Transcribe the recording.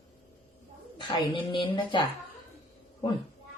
ไข่เน้นๆนะจ๊ะคุณ